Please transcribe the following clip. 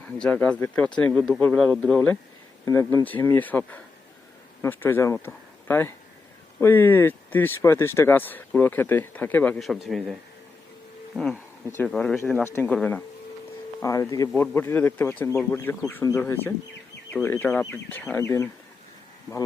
যা গাছ দেখতে পাচ্ছেন এগুলো দুপুরবেলা রোদ্র হলে কিন্তু একদম ঝিমিয়ে সব নষ্ট হয়ে যাওয়ার মতো। প্রায় ওই 30-35টা গাছ পুরো খেতে থাকে, বাকি সব ঝিমিয়ে যায়। নিচে ব্যাপার, বেশি দিন লাস্টিং করবে না। আর এদিকে বটবটিটা দেখতে পাচ্ছেন, বটবটিটা খুব সুন্দর হয়েছে। তো এটার আপডেট একদিন ভালো।